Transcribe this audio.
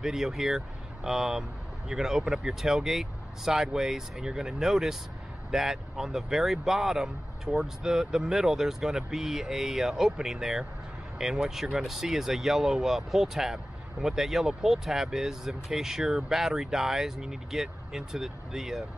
Video here, you're going to open up your tailgate sideways, and you're going to notice that on the very bottom towards the middle there's going to be a opening there, and what you're going to see is a yellow pull tab. And what that yellow pull tab is, is in case your battery dies and you need to get into the